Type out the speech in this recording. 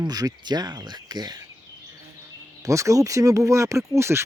Життя легке. Плоскогубцями, бува, прикусиш.